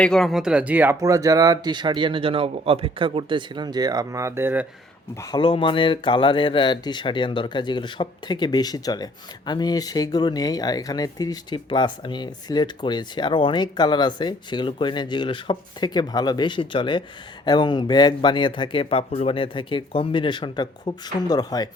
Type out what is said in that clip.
আলাইকুম রহমতুল্লাহ। জি আপুরা যারা টি শার্ট ইয়ানের জন্য অপেক্ষা করতেছিলেন যে আমাদের ভালো মানের কালারের টি শার্ট ইয়ান দরকার, যেগুলো সব থেকে বেশি চলে, আমি সেইগুলো নিয়েই এখানে 30টি প্লাস আমি সিলেক্ট করেছি। আরও অনেক কালার আছে, সেগুলো করে নিয়ে যেগুলো সব থেকে ভালো বেশি চলে এবং ব্যাগ বানিয়ে থাকে, পাপড় বানিয়ে থাকে, কম্বিনেশনটা খুব সুন্দর হয়।